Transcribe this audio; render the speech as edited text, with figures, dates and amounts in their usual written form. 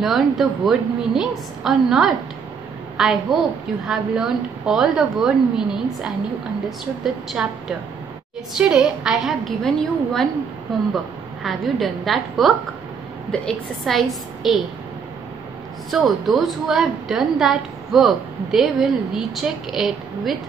Learned the word meanings or not? I hope you have learned all the word meanings and you understood the chapter. Yesterday I have given you one homework. Have you done that work? The exercise A. So those who have done that work, they will recheck it with